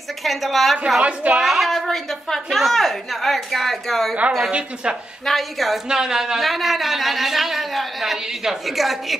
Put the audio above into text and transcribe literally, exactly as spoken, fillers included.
The candelabra Can I start? Way over in the front. No, Can I- no, oh, go, go. go. All right, you can start. No, you go. No, no, no. No, no, no, no, no, no, no, no, No, you go first. You go, you.